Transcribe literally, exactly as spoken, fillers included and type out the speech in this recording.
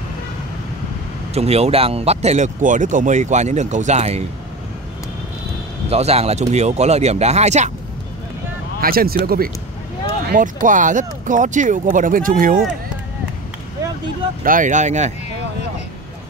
Trung Hiếu đang bắt thể lực của Đức Cầu Mây qua những đường cầu dài. Rõ ràng là Trung Hiếu có lợi điểm đá hai chạm. Hai chân, xin lỗi quý vị. Một quả rất khó chịu của vận động viên Trung Hiếu. Đây, đây anh ơi.